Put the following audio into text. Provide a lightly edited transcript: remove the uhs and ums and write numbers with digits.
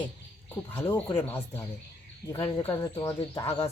খুব ভালো করে মাজতে হবে, যেখানে যেখানে তোমাদের দাগ আছে।